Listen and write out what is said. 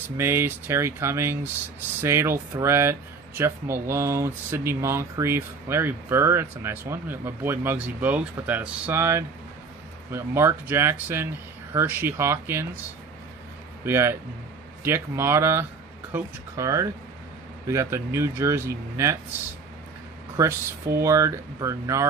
Mays, Terry Cummings, Sadle Threat, Jeff Malone, Sidney Moncrief, Larry Bird. That's a nice one. We got my boy Muggsy Bogues. Put that aside. We got Mark Jackson, Hershey Hawkins. We got Dick Motta, coach card. We got the New Jersey Nets, Chris Ford, Bernard.